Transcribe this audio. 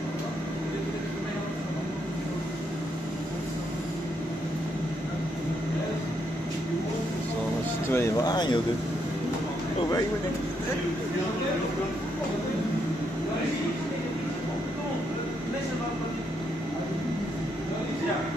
Zal met z'n tweeën wel aan, joh, dit. Over 1 minuut.